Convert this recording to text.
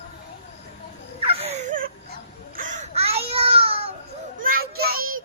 Ayo,